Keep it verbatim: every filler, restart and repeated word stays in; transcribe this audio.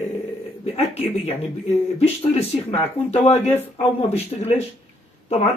بأكد يعني بيشتغل السيخ معك وانت واقف أو ما بيشتغلش. طبعا.